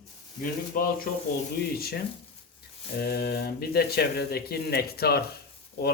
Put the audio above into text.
Günlük bal çok olduğu için bir de çevredeki nektar.